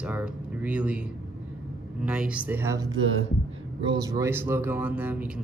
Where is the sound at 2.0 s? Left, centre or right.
Centre.